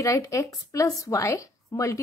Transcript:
Write x plus y multiplied.